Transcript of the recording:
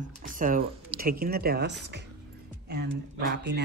So taking the desk and wrapping